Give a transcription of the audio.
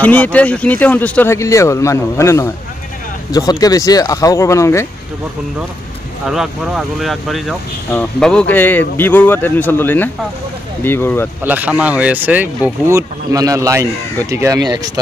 সেইখিনিতে সন্তুষ্ট থাকিলেই হ'ল মানুহ, হয়নে নহয়? জোখতকৈ বেছি আশাও কৰিব নালাগে। এইটো বৰ সুন্দৰ, আৰু আগবাঢ়ক, আগলৈ আগবাঢ়ি যাওক। অঁ বাবুক এই বি বৰুৱাত এডমিশ্যন ল'লি নে? বি বৰুৱাত ফালে খানা হৈ আছে, বহুত মানে লাইন, গতিকে আমি এক্সট্ৰা।